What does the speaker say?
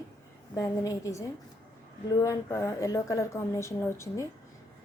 Bandhani design blue and yellow colour కాంబినేషన్లో వచ్చింది.